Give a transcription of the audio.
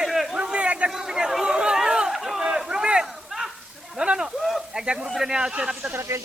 মুরব্বি, এক ঝাঁক মুরব্বি নিয়ে, মুরব্বি, no no no, এক ঝাঁক মুরব্বি নিয়ে আসছে নাপিত্তাছড়া ট্রেল।